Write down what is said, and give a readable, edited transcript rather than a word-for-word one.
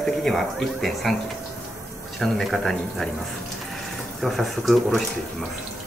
的には 1.3 キロ、こちらの目方になります。では早速おろしていきます。